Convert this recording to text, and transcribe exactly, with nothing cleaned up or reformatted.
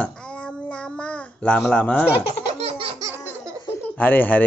Rama Rama Lama Lama Rama Rama Hare Hare.